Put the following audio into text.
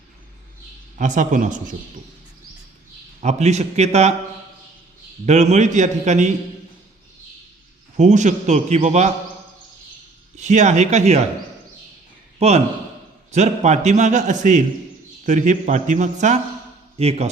असा पण असू शकतो. आपली शक्यता डळमळीत या ठिकाणी होऊ शकतं की बाबा ही आहे का ही आहे, पण जर पाठीमागं असेल तर हे पाठीमागचा एक.